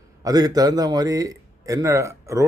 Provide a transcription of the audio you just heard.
அதுக்கு தகுந்த மாதிரி என்ன ரோடு.